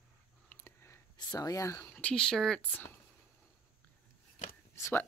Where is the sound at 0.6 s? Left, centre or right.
Left.